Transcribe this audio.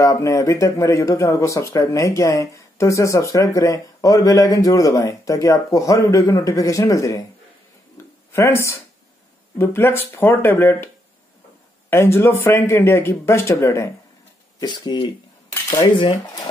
आपने अभी तक मेरे YouTube channel को सब्सक्राइब नहीं किया है तो इसे सब्सक्राइब करें और बेल आइकन जरूर दबाएं ताकि आपको हर वीडियो की नोटिफिकेशन मिलती रहे। Friends, बिप्लेक्स 4 tablet Angelo Frank India की बेस्ट टेबलेट है। इसकी प्राइस है।